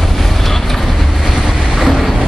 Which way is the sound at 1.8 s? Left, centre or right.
Centre.